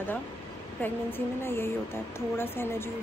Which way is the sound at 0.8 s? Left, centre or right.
Centre.